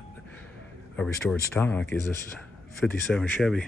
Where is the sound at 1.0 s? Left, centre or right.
Centre.